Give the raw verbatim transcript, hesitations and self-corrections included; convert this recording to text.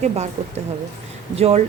বার করতে হবে। জল।